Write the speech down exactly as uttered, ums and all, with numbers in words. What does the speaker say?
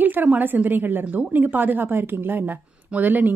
கீழ்த்தரமான சிந்தனைகள்ல இருந்தும் நீங்க பாதுகாப்பா இருக்கீங்களா என்ன? முதல்ல நீங்க.